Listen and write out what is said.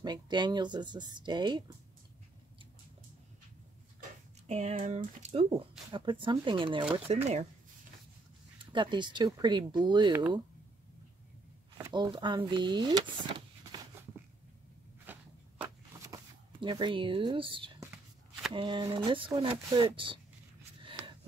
McDaniel's is a state. And, ooh, I put something in there. What's in there? Got these two pretty blue old Envies. Never used. And in this one I put,